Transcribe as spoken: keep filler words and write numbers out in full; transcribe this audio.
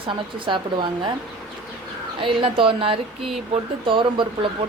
சமைச்சு சாப்பிடுவாங்க. இல்லைனா தோ நறுக்கி போட்டு துவரம் பருப்பில் போட்டு.